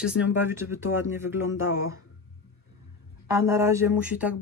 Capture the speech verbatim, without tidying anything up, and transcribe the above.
Się z nią bawić, żeby to ładnie wyglądało. A na razie musi tak.